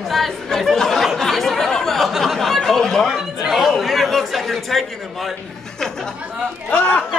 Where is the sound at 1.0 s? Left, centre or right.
Centre.